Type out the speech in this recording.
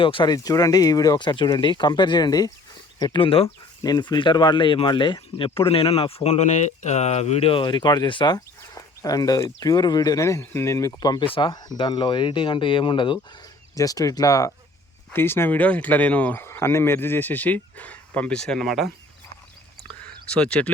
ఒకసారి ఇది చూడండి, ఈ వీడియో ఒకసారి చూడండి, కంపేర్ చేయండి ఎట్లుందో. నేను ఫిల్టర్ వాడలే, ఏం వాడలే, ఎప్పుడు నేను నా ఫోన్లోనే వీడియో రికార్డ్ చేస్తా. అండ్ ప్యూర్ వీడియోనే నేను మీకు పంపిస్తా. దానిలో ఎడిటింగ్ అంటూ ఏముండదు. జస్ట్ ఇట్లా తీసిన వీడియో ఇట్లా నేను అన్నీ మెర్జ్ చేసేసి పంపిస్తాను అన్నమాట. సో చెట్లు.